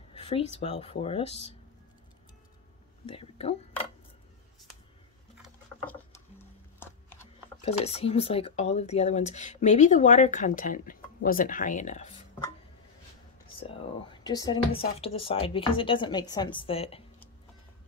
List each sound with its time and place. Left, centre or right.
0.1 s a sound: left
0.6 s speech: left
3.1 s speech: left
5.4 s music: centre
7.6 s speech: left
14.2 s speech: centre